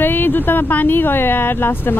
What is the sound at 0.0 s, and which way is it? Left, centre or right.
Speech, left.